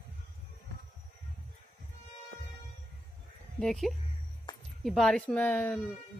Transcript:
देखिए ये बारिश में।